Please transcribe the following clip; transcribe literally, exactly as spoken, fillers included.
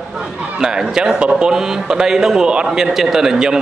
ណា។ អញ្ចឹងប្រពន្ធប្តីហ្នឹងវាអត់មានចេះតែញញឹម។